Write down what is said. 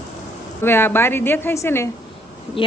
હવે આ બારી દેખાય છે ને.